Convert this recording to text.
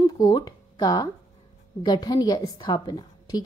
Court का गठन या स्थापना, ठीक।